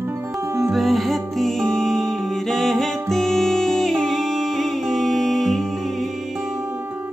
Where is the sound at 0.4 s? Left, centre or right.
Right.